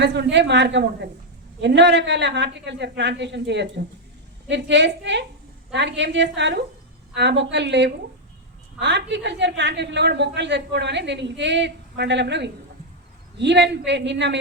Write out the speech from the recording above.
మనసు ఉంటే మార్గం ఉంటుంది. ఎన్నో రకాల హార్టికల్చర్ ప్లాంటేషన్ చేయొచ్చు. మీరు చేస్తే దానికి ఏం చేస్తారు? ఆ మొక్కలు లేవు. హార్టికల్చర్ ప్లాంటేషన్లో కూడా మొక్కలు చచ్చిపోవడం అనేది నేను ఇదే మండలంలో విన్నాను. ఈవెన్ నిన్న.